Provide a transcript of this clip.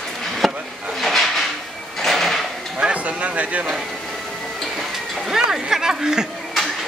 Banyak senang saja mah. Ya, ikan lah.